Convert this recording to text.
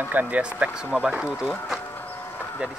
Kan dia stack semua batu tu jadi.